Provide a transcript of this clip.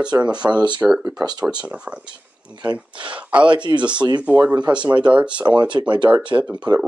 Darts are in the front of the skirt, we press towards center front. Okay. I like to use a sleeveboard when pressing my darts. I want to take my dart tip and put it